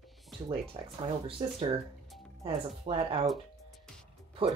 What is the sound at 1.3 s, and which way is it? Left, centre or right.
Speech, centre.